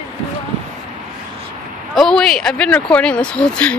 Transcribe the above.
Oh wait, I've been recording this whole time.